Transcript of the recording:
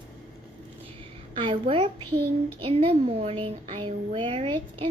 I wear pink in the morning, I wear it in